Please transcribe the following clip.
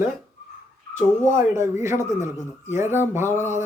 ചൊവ്വായുടെ വീക്ഷണത്തിൽ നിൽക്കുന്നു. ഏഴാം ഭാവനാഥൻ.